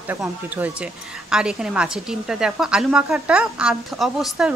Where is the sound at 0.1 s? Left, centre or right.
Centre.